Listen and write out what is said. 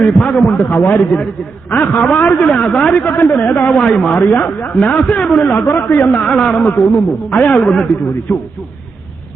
വിഭാഗമുണ്ട് ഖവാരിജിൽ. ആ ഖവാരിജിലെ അസാരിഖത്തിന്റെ നേതാവായി മാറിയ നാഫിഉൽ അസ്റഖ് എന്ന ആളാണെന്ന് തോന്നുന്നു. അയാൾ വന്നിട്ട് ചോദിച്ചു.